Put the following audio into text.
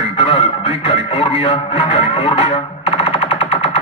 Central de California, de California.